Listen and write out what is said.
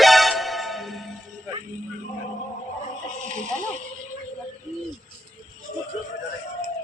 গেল।